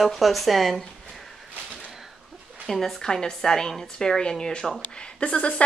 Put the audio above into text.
So close in this kind of setting. It's very unusual. This is a